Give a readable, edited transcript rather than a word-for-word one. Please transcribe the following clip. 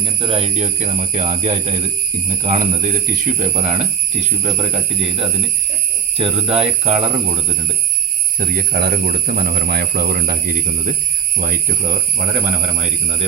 ഇങ്ങനത്തെ ഒരു ഐഡിയ ഒക്കെ നമുക്ക് ആദ്യമായിട്ടാണ് ഇത് ഇങ്ങനെ കാണുന്നത്. ഇത് ടിഷ്യൂ പേപ്പറാണ്. Tissue paper cut ചെയ്ത് അതിന് ചെറുതായ കളറും കൊടുത്തിട്ടുണ്ട്. ചെറിയ കളറും കൊടുത്ത് മനോഹരമായ ഫ്ലവർ ഉണ്ടാക്കിയിരിക്കുന്നത്. വൈറ്റ് ഫ്ലവർ വളരെ മനോഹരമായിരിക്കുന്നത്.